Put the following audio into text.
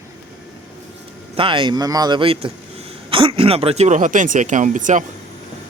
Та й ми мали вийти на братів Рогатинців, як я вам обіцяв.